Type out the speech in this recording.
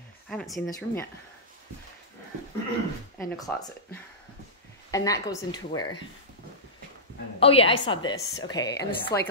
I haven't seen this room yet. And a closet. And that goes into where? Oh yeah, I saw this. Okay, and it's like